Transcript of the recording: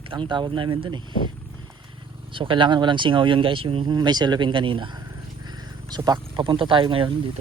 Ang tawag namin dun eh. So kailangan walang singaw yun guys, yung may cellophane kanina. So papunta tayo ngayon dito.